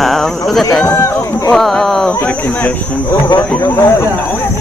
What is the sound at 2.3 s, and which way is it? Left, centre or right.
Speech, left.